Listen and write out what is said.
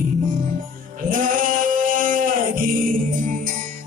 Lagi.